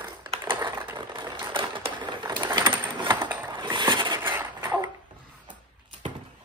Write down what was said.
Oh.